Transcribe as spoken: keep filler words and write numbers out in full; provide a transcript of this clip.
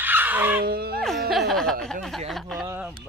เออต้องเสียงพร้อม